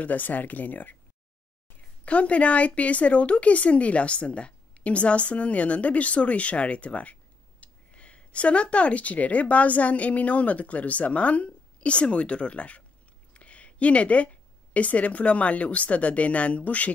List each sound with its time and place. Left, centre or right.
0.0 s speech: left
1.8 s speech: left